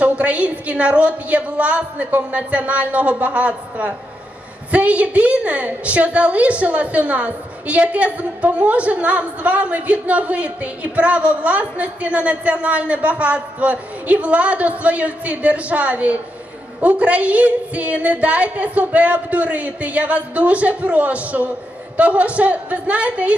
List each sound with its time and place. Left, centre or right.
0.0 s a woman's voice: right